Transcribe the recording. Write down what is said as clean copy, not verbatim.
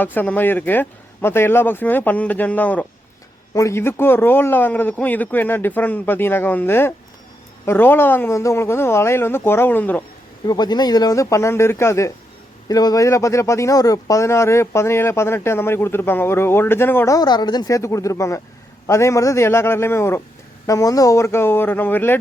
Box அந்த மாதிரி இருக்குது. மற்ற எல்லா பாக்ஸுமே வந்து 12 டஜன் தான் வரும். உங்களுக்கு இதுக்கும் ரோலில் வாங்குறதுக்கும் இதுக்கும் என்ன டிஃப்ரெண்ட் பார்த்தீங்கன்னாக்கா வந்து ரோலை வாங்குறது வந்து உங்களுக்கு வந்து வளையல் வந்து குறை விழுந்துரும். இப்போ பார்த்தீங்கன்னா இதில் வந்து 12 இருக்காது. இதில் பார்த்தீங்கன்னா ஒரு 16, 17, 18 அந்த மாதிரி கொடுத்துருப்பாங்க. ஒரு டஜனுக்கூட ஒரு அரை டஜன் சேர்த்து கொடுத்துருப்பாங்க. அதே மாதிரி தான் இது எல்லா கலர்லேயுமே வரும். நம்ம வந்து ஒவ்வொரு நம்ம ரிலேட்டிவ்.